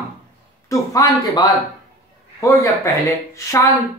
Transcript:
तूफान के बाद हो या पहले, शांत।